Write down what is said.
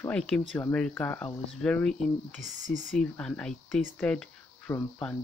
Before I came to America, I was very indecisive and I tasted from.